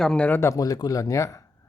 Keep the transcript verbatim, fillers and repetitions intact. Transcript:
กรรมในระดับโมเลกุลเหล่านี้